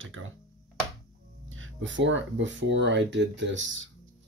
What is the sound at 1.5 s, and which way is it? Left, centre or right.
Speech, right.